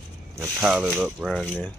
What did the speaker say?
And pile it up around there.